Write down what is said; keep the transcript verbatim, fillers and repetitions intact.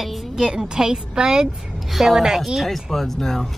It's getting taste buds. So oh, when I eat, taste buds now.